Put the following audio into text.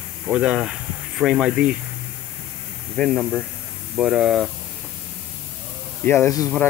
Or the frame ID VIN number. But yeah, this is what I